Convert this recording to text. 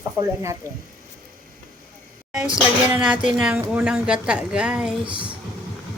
Pakuluan natin. Guys, lagyan na natin ng unang gata, guys.